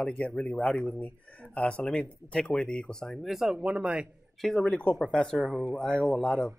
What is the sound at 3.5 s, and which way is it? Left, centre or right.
Speech, centre.